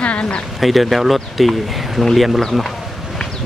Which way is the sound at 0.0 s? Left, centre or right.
Left.